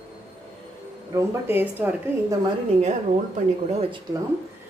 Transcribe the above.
ரொம்ப டேஸ்ட்டாக இருக்குது. இந்த மாதிரி நீங்கள் ரோல் பண்ணி கூட வச்சுக்கலாம்.